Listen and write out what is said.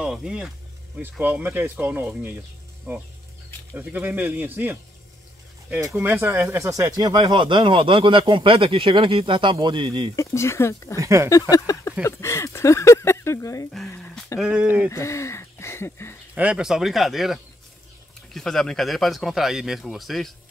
Novinha, uma escola, como é que é a escola novinha aí? Ó, ela fica vermelhinha assim, ó. É, começa essa setinha, vai rodando, rodando, quando é completa aqui, chegando aqui, tá bom de De arrancar. Vergonha. Eita. É, pessoal, brincadeira. Quis fazer a brincadeira para descontrair mesmo com vocês.